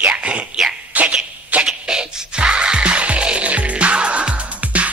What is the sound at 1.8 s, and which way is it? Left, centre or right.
Music, right.